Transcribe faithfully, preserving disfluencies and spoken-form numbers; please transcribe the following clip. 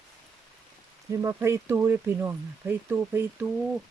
เห็นบ่ผักอีตู่เด้อพี่น้องนะผักอีตู่ผักอีตู่